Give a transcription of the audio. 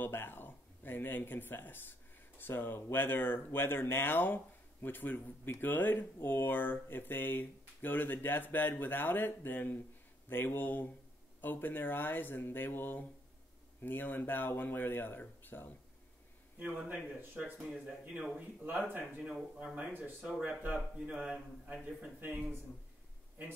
Bow and confess. So whether now, which would be good, or if they go to the deathbed without it, then they will open their eyes and they will kneel and bow one way or the other. So, you know, one thing that strikes me is that, you know, we a lot of times, you know, our minds are so wrapped up, you know, on different things and